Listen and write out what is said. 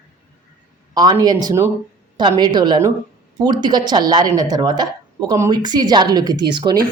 ఆనియన్స్ను, టమాటోలను పూర్తిగా చల్లారిన తర్వాత ఒక మిక్సీ జార్లోకి తీసుకొని.